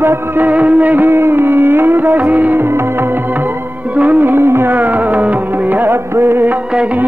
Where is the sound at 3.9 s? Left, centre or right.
Right.